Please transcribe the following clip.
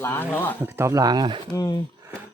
ล้างแล้วอ่ะ กระต๊อบล้างอ่ะ อืม